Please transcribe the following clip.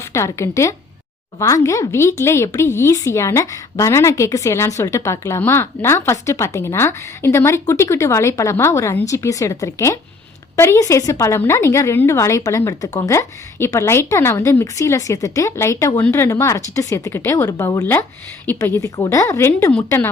சாஃப்டாக இருக்குன்ட்டு. வாங்க வீட்டில் எப்படி ஈஸியான பனானா கேக்கு செய்யலாம்னு சொல்லிட்டு பார்க்கலாமா? நான் ஃபஸ்ட்டு பார்த்தீங்கன்னா இந்த மாதிரி குட்டி குட்டி வாழைப்பழமாக ஒரு 5 பீஸ் எடுத்திருக்கேன். பெரிய சைஸு பழம்னா நீங்கள் 2 வாழைப்பழம் எடுத்துக்கோங்க. இப்போ லைட்டாக நான் வந்து மிக்சியில் சேர்த்துட்டு லைட்டாக 1 2 அரைச்சிட்டு சேர்த்துக்கிட்டேன் ஒரு பவுலில். இப்போ இது கூட 2 முட்டை நான்